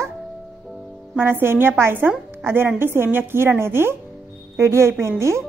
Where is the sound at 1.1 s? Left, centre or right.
Right.